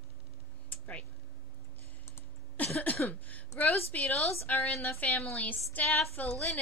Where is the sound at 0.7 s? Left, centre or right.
Left.